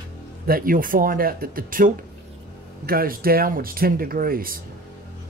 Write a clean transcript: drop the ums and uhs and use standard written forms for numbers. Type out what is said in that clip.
that you'll find out that the tilt goes downwards 10 degrees.